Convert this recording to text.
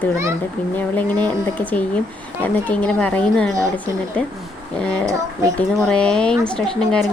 വിടുന്നുണ്ട്. പിന്നെ അവളിങ്ങനെ എന്തൊക്കെ ചെയ്യും എന്നൊക്കെ ഇങ്ങനെ പറയുന്നതാണ്. അവിടെ ചെന്നിട്ട് വീട്ടിൽ നിന്ന് കുറേ ഇൻസ്ട്രക്ഷനും കാര്യങ്ങളും.